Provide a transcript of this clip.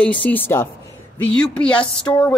AC stuff. The UPS store.